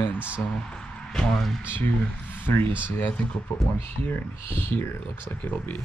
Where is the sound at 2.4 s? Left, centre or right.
Left.